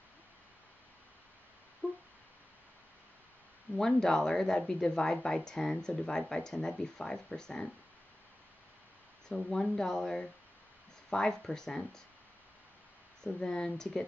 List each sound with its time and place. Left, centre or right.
1.8 s a sound: left
3.7 s a woman's voice: centre
9.5 s a woman's voice: centre
13.2 s a woman's voice: centre